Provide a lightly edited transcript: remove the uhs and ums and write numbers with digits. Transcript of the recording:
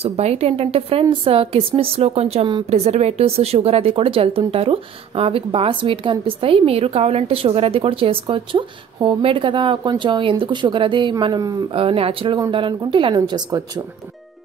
So బయట ఏంటంటే friends, కిస్మిస్లో కొంచెం ప్రిజర్వేటివ్స్, షుగర్ అది కూడా జల్లుతుంటారు. అవి బాగా స్వీట్గా అనిపిస్తాయి. మీరు కావాలంటే షుగర్ అది కూడా చేసుకోవచ్చు. హోమ్ మేడ్ కదా, కొంచెం ఎందుకు షుగర్ అది, మనం న్యాచురల్గా ఉండాలనుకుంటే ఇలానే ఉంచేసుకోవచ్చు.